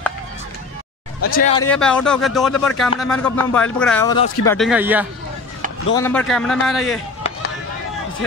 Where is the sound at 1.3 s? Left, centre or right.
Centre.